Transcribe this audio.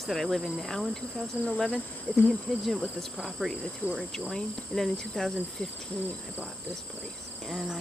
That I live in now in 2011. It's contingent with this property. The two are adjoined. And then in 2015, I bought this place. And I